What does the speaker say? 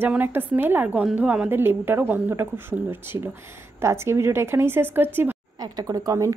যেমন একটা স্মেল আর গন্ধ, আমাদের লেবুটারও গন্ধটা খুব সুন্দর ছিল। তো আজকে ভিডিওটা এখানেই শেষ করছি। একটা করে কমেন্ট।